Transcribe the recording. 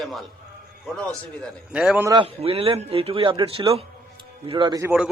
মাল, কোনো অসুবিধা নেই। হ্যাঁ বন্ধুরা, বুঝে নিলেন, এইটুকুই আপডেট ছিল। ভিডিওটা বেশি বড়।